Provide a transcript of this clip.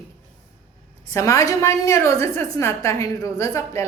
समाजमान्य रोजचंच नातं आहे आणि रोजच आपल्याला.